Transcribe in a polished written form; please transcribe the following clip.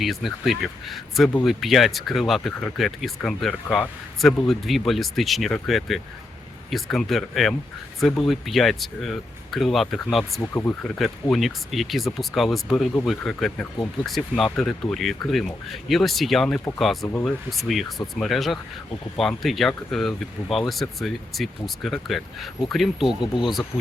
Різних типів. Це були 5 крилатих ракет «Іскандер-К», це були дві балістичні ракети «Іскандер-М», це були 5 крилатих надзвукових ракет «Онікс», які запускали з берегових ракетних комплексів на території Криму. І росіяни показували у своїх соцмережах, окупанти, як відбувалися ці пуски ракет. Окрім того, було запущено